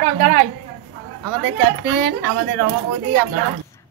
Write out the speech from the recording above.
আমাদের ক্যাপ্টেন, আমাদের রমা বৌদি, আপনারা।